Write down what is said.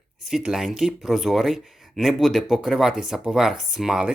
Світленький, прозорий, не буде покриватися поверх смалець.